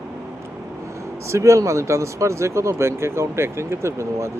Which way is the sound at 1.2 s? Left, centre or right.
Right.